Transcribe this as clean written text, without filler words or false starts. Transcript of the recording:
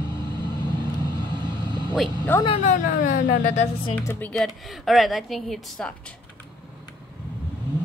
Wait, no, no, no, no, no, no, that doesn't seem to be good. Alright, I think it stopped.